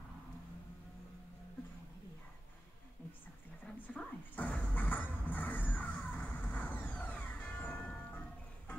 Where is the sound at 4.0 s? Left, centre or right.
Centre.